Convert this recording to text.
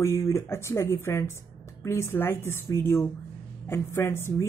ये वीडियो अच्छी लगी फ्रेंड्स तो please like this video and friends.